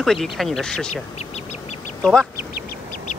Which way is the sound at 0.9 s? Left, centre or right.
Left.